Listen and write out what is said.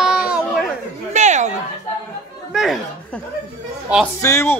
Ah ouais. Merde. Merde. Oh, c'est bon.